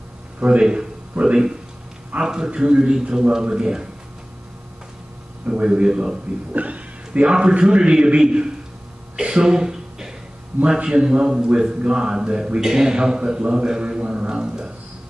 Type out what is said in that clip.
For the opportunity to love again the way we had loved before. The opportunity to be so much in love with God that we can't help but love everyone around us.